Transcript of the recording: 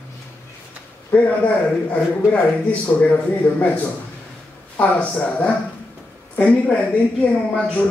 Per andare a recuperare il disco che era finito in mezzo alla strada e mi prende in pieno un maggio.